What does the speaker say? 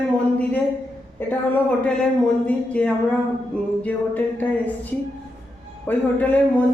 মন্দিরে, এটা হলো হোটেলের মন্দির, যে আমরা যে হোটেলটায় এসেছি ওই হোটেলের মন্দির।